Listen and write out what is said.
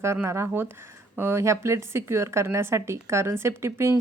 करणार आहोत ह्या प्लेट सिक्युअर करण्यासाठी, कारण सेफ्टी पिन.